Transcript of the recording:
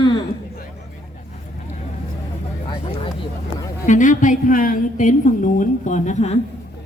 หันหน้าไปทางเต็นท์ฝั่งนู้นก่อนนะคะ